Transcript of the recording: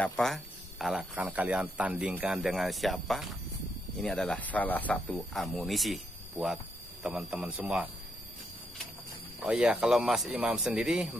Siapa akan kalian tandingkan dengan siapa? Ini adalah salah satu amunisi buat teman-teman semua. Oh iya, kalau Mas Imam sendiri